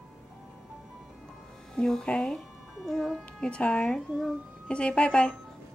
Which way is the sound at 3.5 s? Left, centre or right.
Left.